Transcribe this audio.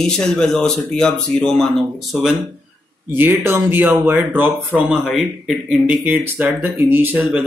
Initial velocity आप zero मानोगे। So when ये टर्म दिया हुआ है drop from a height, it indicates that the initial